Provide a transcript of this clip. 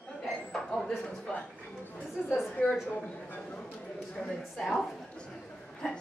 Okay. Oh, this one's fun. This is a spiritual from the South.